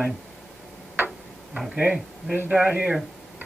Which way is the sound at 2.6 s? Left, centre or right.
Right.